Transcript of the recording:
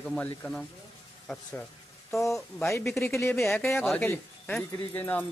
का मालिक का नाम। अच्छा, तो भाई बिक्री के लिए भी है क्या या घर के लिए? बिक्री के नाम।